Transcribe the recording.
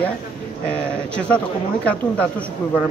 Ci è stato comunicato un dato su cui vorremmo